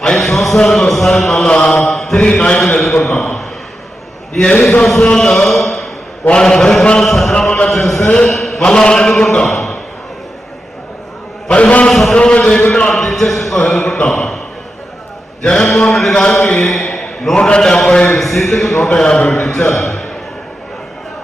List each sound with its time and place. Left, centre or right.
0.0 s a man's voice: centre
1.5 s mantra: centre
2.1 s a man's voice: centre
4.4 s a man's voice: centre
4.9 s a sound: centre
6.2 s a man's voice: centre
11.4 s a man's voice: centre
12.7 s a sound: centre
13.6 s speech: centre
15.4 s a man's voice: centre
18.2 s a man's voice: centre
18.9 s a man's voice: centre